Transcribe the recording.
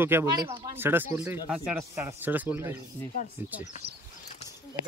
तो क्या बोल रहे? सड़स बोल रहे? हाँ, सड़स सड़स। सड़स बोल रहे जी। अच्छा।